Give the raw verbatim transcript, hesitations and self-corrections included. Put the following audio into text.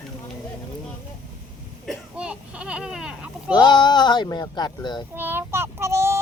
เนี่ย เอาไป เฮ้ยแมวกัดเลย แมวกัดพอดี